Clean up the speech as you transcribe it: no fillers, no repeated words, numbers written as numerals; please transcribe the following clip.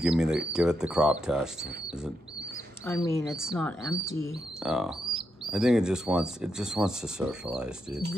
Give it the crop test. Is it? I mean, it's not empty. Oh, I think it just wants to socialize, dude.